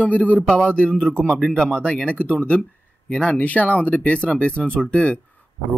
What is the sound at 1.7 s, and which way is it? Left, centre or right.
Speech, centre.